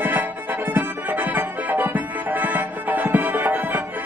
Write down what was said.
(no speech)